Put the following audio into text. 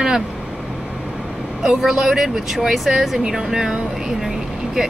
Kind of overloaded with choices and you don't know, you know, you get